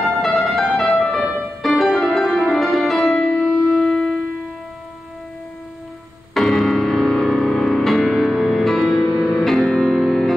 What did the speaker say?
(no speech)